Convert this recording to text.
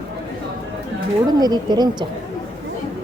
ಬೋಡುಂದೆ ದೀತೆರ್ ಎಂಚ.